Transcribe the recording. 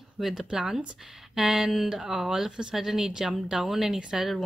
with the plants, and all of a sudden he jumped down and he started